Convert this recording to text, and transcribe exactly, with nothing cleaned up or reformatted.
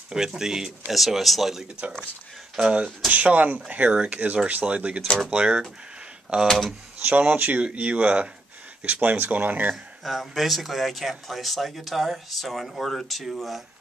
With the S O S Slide Lead Guitarist. Uh, Sean Herrick is our slide lead guitar player. Um, Sean, why don't you, you uh, explain what's going on here? Um, basically, I can't play slide guitar, so in order to uh,